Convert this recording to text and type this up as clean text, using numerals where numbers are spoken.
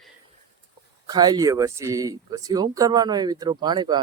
ખાઈ લઈએ. પછી શું કરવાનું હોય મિત્રો? પાણી.